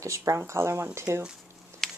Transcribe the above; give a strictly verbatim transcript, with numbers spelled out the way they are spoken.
Brown color one too.